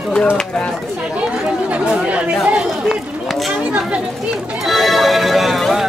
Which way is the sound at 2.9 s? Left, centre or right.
Centre.